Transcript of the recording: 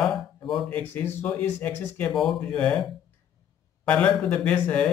About axis. सो इस axis के about जो है parallel to the base है।